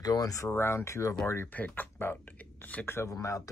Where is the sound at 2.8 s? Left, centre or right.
Left.